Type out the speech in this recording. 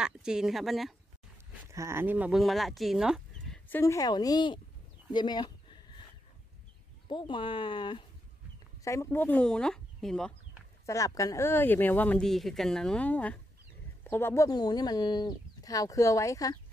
จีนค่ะบ้านเนี้ย ค่ะอันนี้มาเบิ่งมะละจีนเนาะ ซึ่งแถวนี้ ยายแมว ปลูกมา ใส่มักบวบงูเนาะเห็นบ่ สลับกันเออยายแมวว่ามันดีคือกันนะเนาะ เพราะว่าบวบงูนี่มัน ทาวเครือไว้ค่ะ